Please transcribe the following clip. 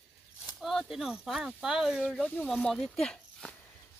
Ô, tôi nó phá phá rất nhiều mà mò thì tiền.